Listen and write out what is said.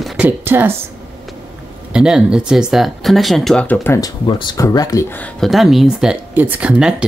Click test. And then it says that connection to Octoprint works correctly. So that means that it's connected.